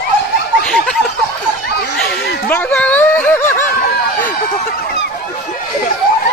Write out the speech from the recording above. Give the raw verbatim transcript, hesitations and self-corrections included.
भाग भाग।